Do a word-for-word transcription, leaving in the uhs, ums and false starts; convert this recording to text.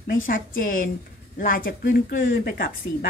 ไม่ชัดเจน ลายจะกลืนๆไปกับสีใบ